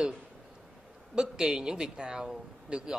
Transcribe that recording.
Bất kỳ những việc nào được.